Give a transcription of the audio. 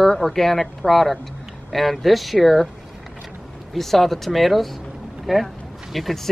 Organic product. And this year, you saw the tomatoes, okay? You could see.